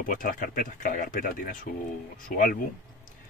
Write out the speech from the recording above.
Puestas las carpetas, cada carpeta tiene su álbum.